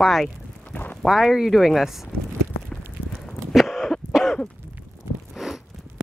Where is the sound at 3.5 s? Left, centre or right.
Centre.